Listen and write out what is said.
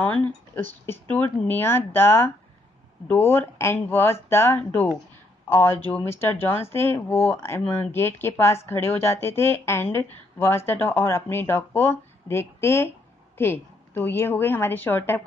Stood near the door and watched the dog. और जो mister Jones थे वो गेट के पास खड़े हो जाते थे and watch the dog, और अपने डॉग को देखते थे। तो ये हो गई हमारे शॉर्ट टाइप।